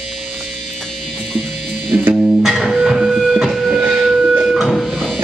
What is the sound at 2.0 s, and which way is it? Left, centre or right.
Music, right.